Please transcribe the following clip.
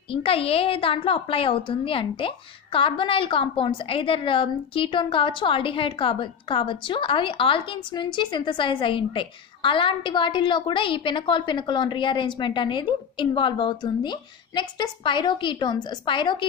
ఇంకా ఏ ఏ దాంట్లో అప్లై అవుతుంది అంటే carbonyl compounds, either ketone కావచ్చు, ఆల్డిహైడ్ కావచ్చు, అవి ఆల్కిన్స్ నుంచి సింథసైజ్ అయి ఉంటాయి. అలాంటి వాటిల్లో కూడా ఈ పినకాల్ పినకలోన్ రీఅరేంజ్మెంట్ అనేది ఇన్వాల్వ్ అవుతుంది. నెక్స్ట్ స్పైరోకీటోన్స్.